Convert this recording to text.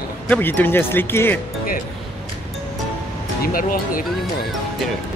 Kenapa kita macam selekeh kan? Kan? Jimat ruang ke kita punya mall? Ya.